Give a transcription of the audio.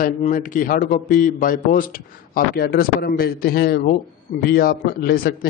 Assignment की hard copy by post आपके address पर हम भेजते हैं, वो भी आप ले सकते हैं।